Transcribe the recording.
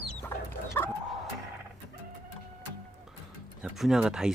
자, 분야가 다.